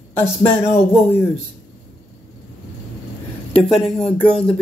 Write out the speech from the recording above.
Us men are warriors, defending our girls.